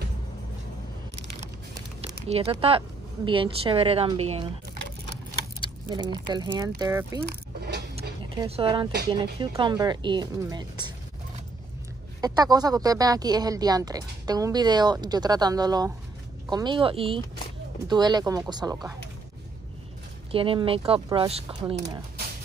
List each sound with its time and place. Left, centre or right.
2.2 s speech: centre
5.6 s speech: centre
7.2 s mechanisms: right
8.4 s speech: centre
12.2 s speech: centre
20.2 s speech: centre